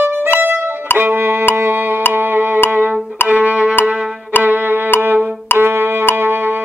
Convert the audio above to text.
(no speech)